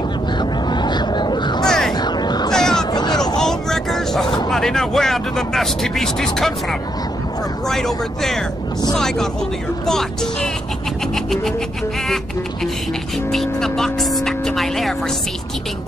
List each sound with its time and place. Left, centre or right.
0.4 s a sound: left
1.7 s a sound: centre
2.0 s a sound: left
2.5 s vehicle: centre
2.8 s vehicle: left
3.3 s vehicle: centre
4.5 s speech: centre
11.1 s music: centre
13.3 s speech: centre